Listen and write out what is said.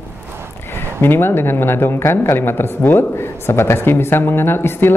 Minimal dengan menadomkan kalimat tersebut, Sobat SQ bisa mengenal istilah.